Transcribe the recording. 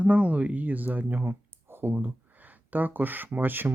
Сигналу і заднього ходу. Також бачимо.